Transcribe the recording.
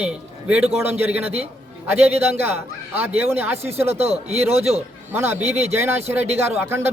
వేడుకోవడం జరిగినది. అదేవిధంగా ఆ దేవుని ఆశీస్సులతో ఈరోజు మన బివి జయనాగేశ్వరరెడ్డి గారు అఖండ